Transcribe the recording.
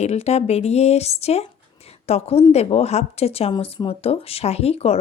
তেলটা বেরিয়ে এসছে, তখন দেব হাফ চা চামচ মতো শাহি গরম।